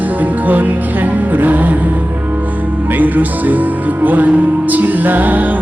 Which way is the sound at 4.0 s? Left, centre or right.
Right.